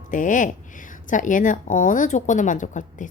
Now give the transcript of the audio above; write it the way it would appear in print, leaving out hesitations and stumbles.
때, 자, 얘는 어느 조건을 만족할 때?